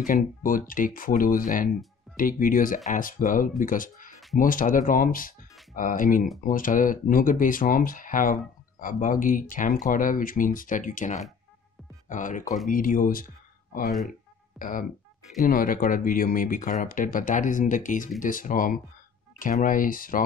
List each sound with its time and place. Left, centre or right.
0.1 s speech: left
14.6 s speech: left